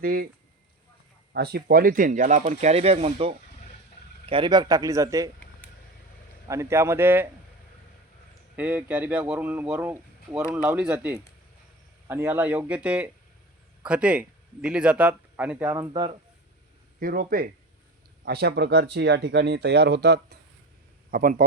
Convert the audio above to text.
ती अशी पॉलिथिन, ज्याला आपण कॅरीबॅग म्हणतो, कॅरीबॅग टाकली जाते आणि त्यामध्ये हे कॅरीबॅग वरून वरून वरून लावली जाते आणि याला योग्य ते खते दिली जातात आणि त्यानंतर ही रोपे अशा प्रकारची या ठिकाणी तयार होतात. आपण पाहू.